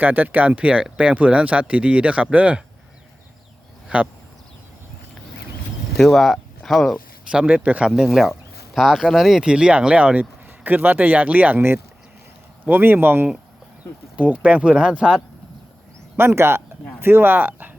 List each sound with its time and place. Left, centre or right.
0.0 s speech: right
3.8 s speech: centre
6.0 s speech: centre
7.3 s speech: centre
12.6 s speech: right
16.1 s speech: right